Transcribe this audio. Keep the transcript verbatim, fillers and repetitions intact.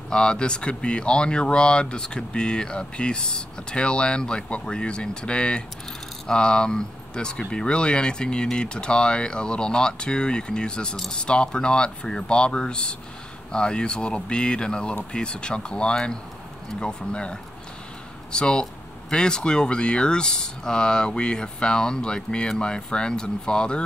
Uh, this could be on your rod, this could be a piece, a tail end like what we're using today. Um, this could be really anything you need to tie a little knot to. You can use this as a stopper knot for your bobbers. Uh, use a little bead and a little piece of chunk of line and go from there. So basically over the years, uh, we have found, like me and my friends and father,